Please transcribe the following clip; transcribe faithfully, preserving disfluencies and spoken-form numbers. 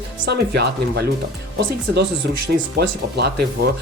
Саме фіатним валютам, оскільки це досить зручний спосіб оплати в.